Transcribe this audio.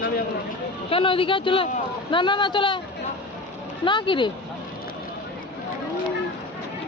কেন এদিকে চলে? না না না, চলে না কি রে।